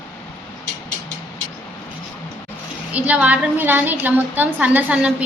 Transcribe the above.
ఇట్లా water melon ఇట్లా మొత్తం సన్న సన్న.